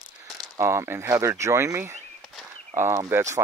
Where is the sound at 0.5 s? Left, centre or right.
Right.